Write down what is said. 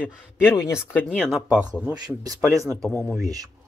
Первые несколько дней она пахла. Ну, в общем, бесполезная, по-моему, вещь.